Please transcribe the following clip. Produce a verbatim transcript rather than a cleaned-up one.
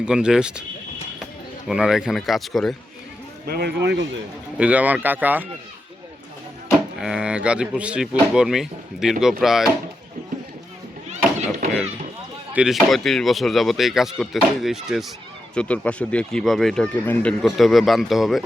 মানিকগঞ্জে ওনারা এখানে কাজ করে। এই যে আমার কাকা, আহ, গাজীপুর শ্রীপুর বর্মি, দীর্ঘ প্রায় আপনার তিরিশ পঁয়ত্রিশ বছর যাবত এই কাজ করতেছি। যে স্টেজ চতুর্পাশে দিয়ে কিভাবে এটাকে মেনটেন করতে হবে, বানতে হবে।